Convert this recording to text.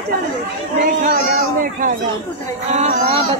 नहीं खागा, नहीं खागा। हाँ।